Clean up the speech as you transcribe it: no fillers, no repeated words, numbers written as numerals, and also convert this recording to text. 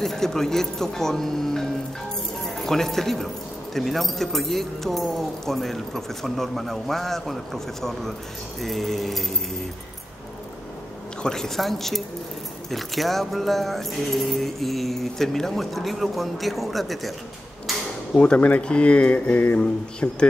Este proyecto con este libro. Terminamos este proyecto con el profesor Norman Ahumada, con el profesor Jorge Sánchez, el que habla, y terminamos este libro con 10 obras de teatro. Hubo también aquí gente.